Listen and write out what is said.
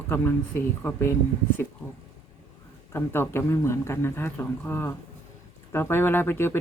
กำลัง4ก็เป็น16คำตอบจะไม่เหมือนกันนะคะสองข้อ ต่อไปเวลาไปเจอเป็น